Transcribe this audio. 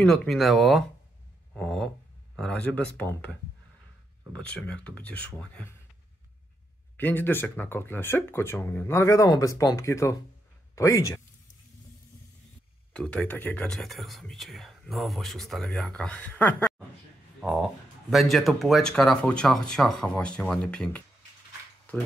Minut minęło. O, na razie bez pompy. Zobaczymy, jak to będzie szło, nie? 5 dyszek na kotle. Szybko ciągnie. No ale wiadomo, bez pompki to idzie. Tutaj takie gadżety, rozumiecie? Nowość u Stalewiaka. O, będzie to półeczka Rafał Ciacha właśnie, ładnie, pięknie.